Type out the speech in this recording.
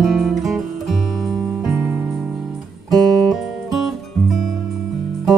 (no speech)